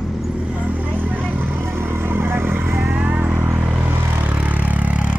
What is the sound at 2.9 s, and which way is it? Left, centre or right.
Vehicle, right.